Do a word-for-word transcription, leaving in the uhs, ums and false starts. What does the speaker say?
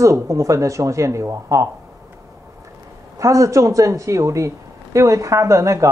四五公分的胸腺瘤啊，哈，它是重症肌无力，因为它的那个。